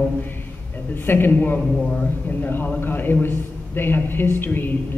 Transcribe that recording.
The Second World War and the Holocaust, they have history.